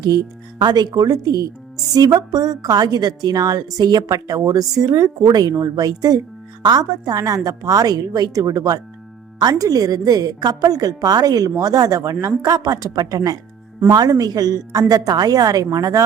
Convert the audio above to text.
அதை கொளுத்தி சிவப்பு காகிதத்தினால் செய்யப்பட்ட ஒரு சிறு கூடையினுள் வைத்து ஆபத்தான அந்த பாறையில் வைத்து விடுவாள். அன்றிலிருந்து கப்பல்கள் பாறையில் மோதாத வண்ணம் காப்பாற்றப்பட்டன. மாலுமிகள் அந்த தாயாரை மனதார